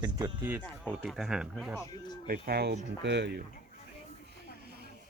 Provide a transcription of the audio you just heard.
เป็นจุดที่ปกติทหารเขาจะไปเฝ้าบังเกอร์อยู่